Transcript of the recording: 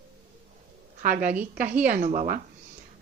ಹಾಗಾಗಿ ಕಹಿ ಅನುಭವ.